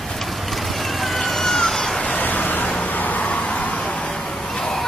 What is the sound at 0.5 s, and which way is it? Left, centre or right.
Vehicle, centre.